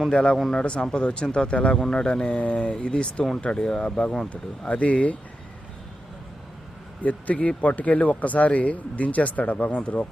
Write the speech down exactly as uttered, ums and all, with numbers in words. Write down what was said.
ముందు ఎలా ఉన్నాడు, సంపద వచ్చిన తర్వాత ఎలాగున్నాడు అనే ఇది ఇస్తూ ఉంటాడు ఆ భగవంతుడు. అది ఎత్తుకి పట్టుకెళ్ళి ఒక్కసారి దించేస్తాడు ఆ భగవంతుడు.